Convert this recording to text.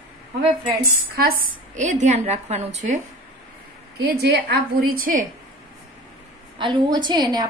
હવે ફ્રેન્ડ્સ, ખાસ એ ધ્યાન રાખવાનું છે કે જે આ પૂરી છે, આ લુવો છે, એને.